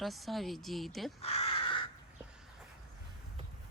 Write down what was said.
Краса відійде.